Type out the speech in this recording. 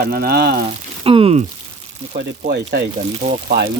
กันนะ ไม่ค่อยได้ปล่อยใส่กัน เพราะว่าควายมัน